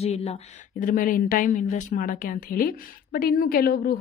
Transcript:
ಇಲ್ಲ ಇದ್ರ ಮೇಲೆ in time invest ಮಾಡೋಕ್ಕೆ ಅಂತ ಹೇಳಿ. ಬಟ್ ಇನ್ನು ಕೆಲವೊಬ್ಬರು.